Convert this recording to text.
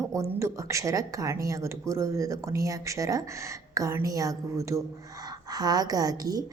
ಒಂದು ಅಕ್ಷರ ಕಾಣೆಯಾಗೋದು, ಪೂರ್ವಪದದ ಕೊನೆಯ ಅಕ್ಷರ ಕಾಣೆಯಾಗುವುದು. ಹಾಗಾಗಿ.